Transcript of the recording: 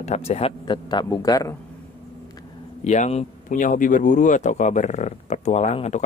Tetap sehat, tetap bugar. Yang punya hobi berburu atau berpetualang atau